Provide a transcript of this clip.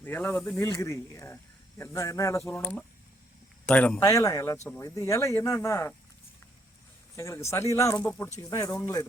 இந்த இலை வந்து நீலகிரி என்ன என்ன இலை சொல்லணுமா? தைலம். தைலம் இலைன்னு சொல்லுவோம். இந்த இலை என்னன்னா எங்களுக்கு சளியெல்லாம் ரொம்ப பிடிச்சிக்கிச்சுன்னா இது ஒன்றும் இல்லை. இது.